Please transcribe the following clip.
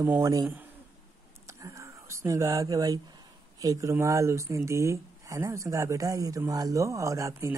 Morning. उसने कहा कि भाई, एक रुमाल उसने दी है ना, उसने कहा, बेटा, ये रुमाल लो और अपनी।